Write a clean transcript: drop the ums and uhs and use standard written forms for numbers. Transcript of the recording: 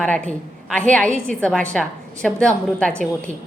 मराठी. आहे आईचीच भाषा, शब्द अमृताचे ओठी.